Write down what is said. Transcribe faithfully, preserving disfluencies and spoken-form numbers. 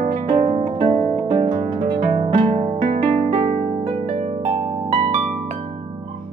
(no speech)